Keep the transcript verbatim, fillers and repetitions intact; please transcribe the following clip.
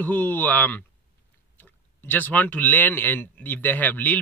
Who um, just want to learn, and if they have little